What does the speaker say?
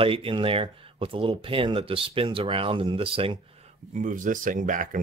Plate in there with a little pin that just spins around, and this thing moves this thing back and